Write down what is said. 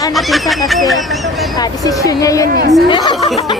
Natin siya kasi desisyon niya yun eh.